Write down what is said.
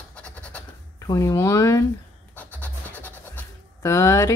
21, 30.